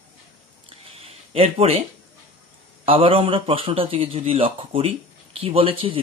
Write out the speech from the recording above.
এরপরে আবারও আমরা প্রশ্নটা থেকে যদি লক্ষ্য করি, কি বলেছে যে